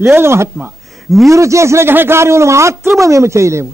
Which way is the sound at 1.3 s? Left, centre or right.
Right.